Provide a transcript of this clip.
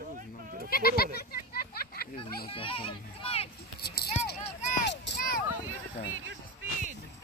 It is not that funny. Use your speed, use your speed.